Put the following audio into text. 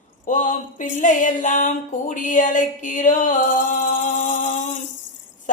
ஓம் பிள்ளையெல்லாம் கூடி அழைக்கிறோம்.